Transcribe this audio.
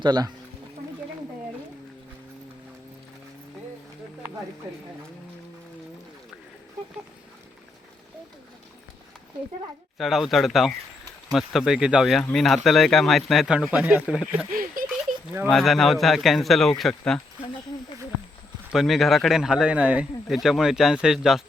चला. चढाव चढताव मस्तपैकी जाऊया. मी न्हातलंय काय माहीत नाही, थंड पाणी असलं तर माझा नावचा कॅन्सल होऊ शकता, पण मी घराकडे न्हालंय नाही, त्याच्यामुळे चान्सेस जास्त.